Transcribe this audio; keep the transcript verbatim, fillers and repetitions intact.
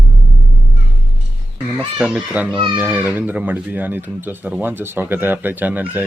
नमस्कार मित्रांनो, मी आहे रवींद्र मडवी आणि तुमचं सर्वांचं स्वागत आहे आपल्या चॅनलच्या.